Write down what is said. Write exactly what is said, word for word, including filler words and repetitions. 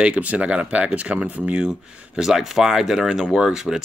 Jacobson, I got a package coming from you. There's like five that are in the works, but it's